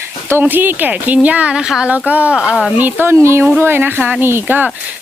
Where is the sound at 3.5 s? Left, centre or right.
Right.